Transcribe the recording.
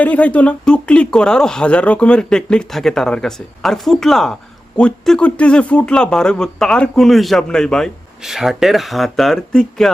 পাইতো না। টুকলি করারও হাজার রকমের টেকনিক থাকে তারার কাছে। আর ফুটলা করতে করতে যে ফুটলা বাড়াইব তার কোনো হিসাব নাই ভাই। শার্টের হাতার থেকে।